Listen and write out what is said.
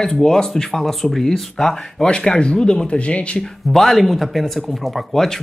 Gosto de falar sobre isso, tá? Eu acho que ajuda muita gente, vale muito a pena você comprar um pacote.